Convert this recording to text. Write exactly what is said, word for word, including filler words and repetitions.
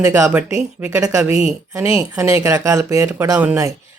కాబట్టి వికట కవి అని అనేక రకాల పేర్లు కూడా ఉన్నాయి.